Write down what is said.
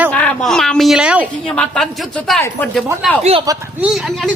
มาหมอ มามีแล้ว คิงจะมาตันชุดสุดท้าย เปิ้นจะหมดแล้ว เกือบมาตัน นี่ อันนี้